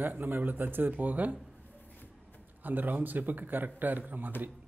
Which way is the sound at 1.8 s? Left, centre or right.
Left.